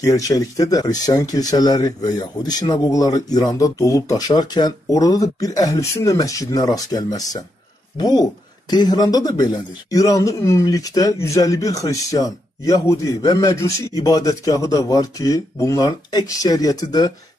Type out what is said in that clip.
Gerçəklikdə də xristian kilsələri və yəhudi sinaqoqları İranda dolub daşarkən, orada da bir əhl-i sünnə məscidinə rast gəlməzsən. Bu, Tehranda da belədir. İranda ümumilikdə 151 xristian, yəhudi və məcusi ibadətgahı da var ki, bunların əksəriyyəti də